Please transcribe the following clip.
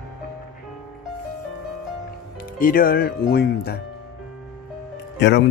일요일 오후입니다. 여러분.